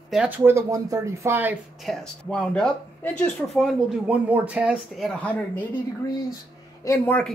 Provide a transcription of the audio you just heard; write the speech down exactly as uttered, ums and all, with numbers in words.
That's where the one thirty-five test wound up. And just for fun, we'll do one more test at a hundred eighty degrees and mark